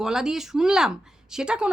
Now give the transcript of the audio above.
গলা দিয়ে শুনলাম, সেটা কোনো।